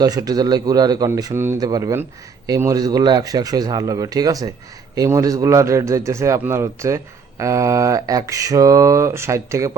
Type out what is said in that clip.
64 জেলায় কুরিয়ারে কন্ডিশন নিতে পারবেন। এই মরিচগুলো 100 100 ঝাল হবে, ঠিক আছে। এই মরিচগুলোর রেট যাইতেছে আপনার হচ্ছে 160 থেকে।